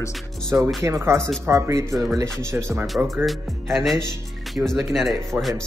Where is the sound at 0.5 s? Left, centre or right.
Right.